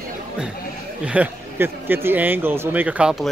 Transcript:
Yeah, get the angles. We'll make a compilation.